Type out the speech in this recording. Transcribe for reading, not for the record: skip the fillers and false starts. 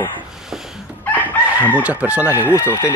A muchas personas les gusta.